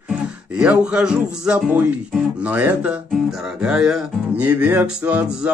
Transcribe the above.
Я ухожу в запой, но это, дорогая, не бегство от запоя.